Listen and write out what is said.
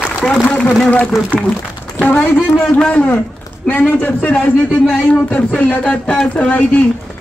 बहुत बहुत धन्यवाद देती हूँ। सवाई जी मेघवाल है, मैंने जब से राजनीति में आई हूँ तब से लगातार सवाई जी।